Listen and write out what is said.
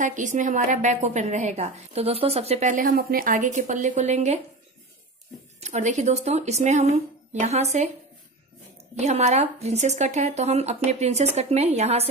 कि इसमें हमारा बैक ओपन रहेगा। तो दोस्तों सबसे पहले हम अपने आगे के पल्ले को लेंगे और देखिए दोस्तों इसमें हम यहाँ से, ये हमारा प्रिंसेस कट है तो हम अपने प्रिंसेस कट में यहाँ से।